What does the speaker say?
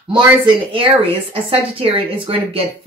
Mars in Aries, a Sagittarian is going to get